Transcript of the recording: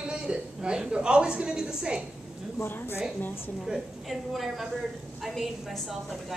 Related, right? They're always going to be the same. What are Right? Mass and Good. And from what I remembered, I made myself like a